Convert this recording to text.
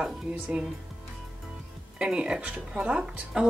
Using any extra product. A